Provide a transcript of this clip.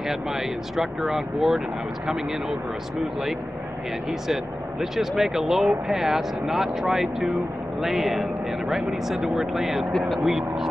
Had my instructor on board, and I was coming in over a smooth lake, and he said, let's just make a low pass and not try to land. And right when he said the word land, we